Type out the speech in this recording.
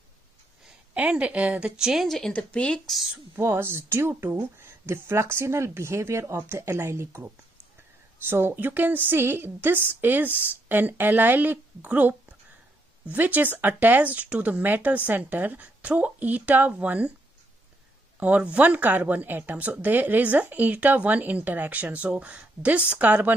And the change in the peaks was due to the fluxional behavior of the allylic group. So you can see this is an allylic group which is attached to the metal center through eta 1 or one carbon atom. So there is a eta 1 interaction. So this carbon